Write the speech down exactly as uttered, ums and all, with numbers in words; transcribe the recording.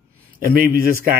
And maybe this guy